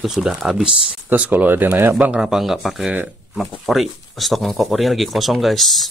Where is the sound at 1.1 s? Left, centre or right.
Right.